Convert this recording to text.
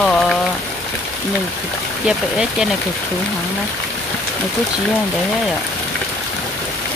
Nws cia pem cia nws khwv khwv heev na, nws kuj tsis yog ntawd thiab yom.